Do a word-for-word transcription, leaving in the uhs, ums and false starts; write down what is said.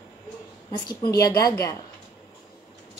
Meskipun dia gagal.